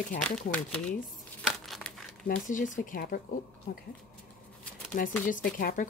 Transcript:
Capricorn, please. Messages for Capricorn. Oh, okay. Messages for Capricorn.